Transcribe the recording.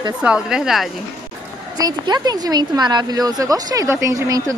Pessoal, de verdade. Gente, que atendimento maravilhoso. Eu gostei do atendimento.